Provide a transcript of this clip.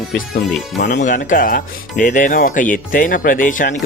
అనిపిస్తుంది. మనం గనక ఏదైనా ఒక ఎత్తైన ప్రదేశానికి.